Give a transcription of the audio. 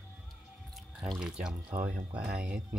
Hai vợ chồng thôi, không có ai hết.